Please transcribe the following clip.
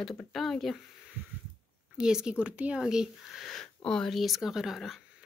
दुपट्टा आ गया, ये इसकी कुर्ती आ गई और ये इसका गरारा।